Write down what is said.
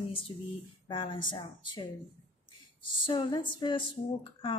Needs to be balanced out too. So let's first work.